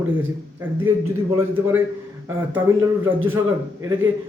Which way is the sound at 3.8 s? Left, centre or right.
Centre.